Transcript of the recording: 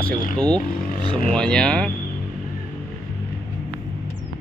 Masih utuh semuanya.